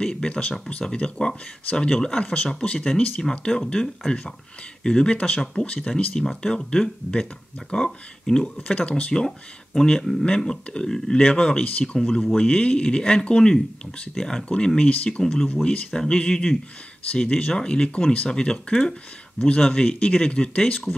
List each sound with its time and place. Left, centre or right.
0.0 s speech: centre
9.8 s speech: centre
12.4 s speech: left